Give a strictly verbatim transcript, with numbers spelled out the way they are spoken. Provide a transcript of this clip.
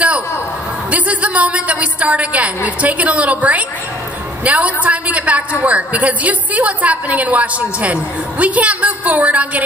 So, this is the moment that we start again. We've taken a little break. Now it's time to get back to work because you see what's happening in Washington. We can't move forward on getting